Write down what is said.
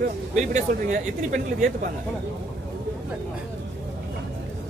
வெளிப்படையா சொல்றீங்க, எத்தனை பெண்கள் இதை ஏத்துப்பாங்க?